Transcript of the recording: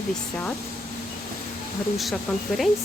50. Груша конференція.